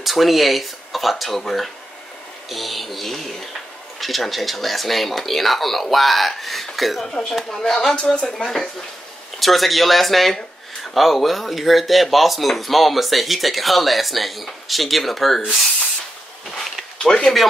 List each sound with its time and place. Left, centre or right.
0.0 s speech: centre
2.5 s speech: centre
7.0 s speech: centre
8.4 s speech: centre
17.0 s speech: centre